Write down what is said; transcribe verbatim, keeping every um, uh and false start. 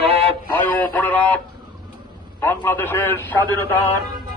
ভাই ও বোনেরা, বাংলাদেশের স্বাধীনতার।